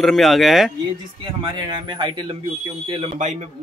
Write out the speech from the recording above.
में आ गया है। ये जिसके हमारे हरियाणा में हाइटें लंबी होती है उनके लंबाई में।